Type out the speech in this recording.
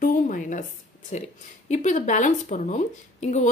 2 minus. சரி, இப்போ இதை பேலன்ஸ் பண்ணணும். இங்கே.